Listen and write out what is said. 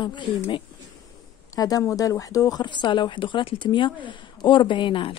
Imprimé. هذا موديل واحد آخر، فصاله واحدة أخرى، 340 الف.